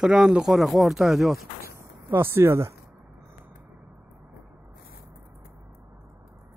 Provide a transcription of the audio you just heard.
Kranni qora qortaydi yotibdi Rossiyada.